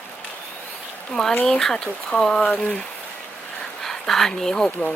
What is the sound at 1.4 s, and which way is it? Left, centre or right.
Speech, centre.